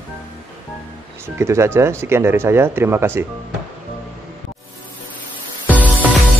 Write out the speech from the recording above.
Segitu saja, sekian dari saya, terima kasih.